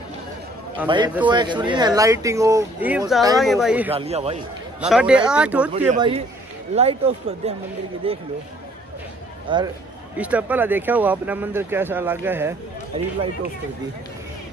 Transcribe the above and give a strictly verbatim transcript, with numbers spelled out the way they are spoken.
भाई तो एक्चुअली है लाइटिंग वो जावांगे भाई। डालिया भाई। साढ़े आठ होती है भाई, लाइट ऑफ कर दे मंदिर की, देख लो। और इस टाइम पहला देखा हुआ अपना मंदिर कैसा लगा है, अरे लाइट ऑफ कर दी।